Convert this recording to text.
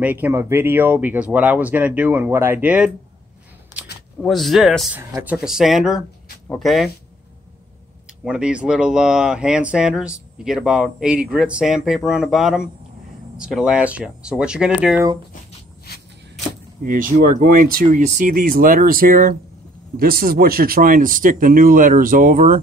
Make him a video because what I was going to do and what I did was this. I took a sander, okay? One of these little hand sanders. You get about 80 grit sandpaper on the bottom. It's going to last you. So what you're going to do is you are going to, you see these letters here? This is what you're trying to stick the new letters over.